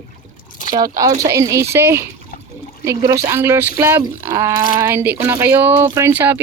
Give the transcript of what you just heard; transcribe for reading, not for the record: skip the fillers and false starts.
Shout out sa NAC, Negros Anglers Club. Hindi ko na kayo friends sa